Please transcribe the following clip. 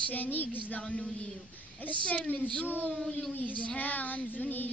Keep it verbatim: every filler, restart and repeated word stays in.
Ussan i izedɣen ul-iw. Ass amenzu ul-iw yezha amzun.